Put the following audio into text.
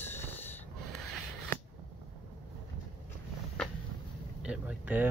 It right there.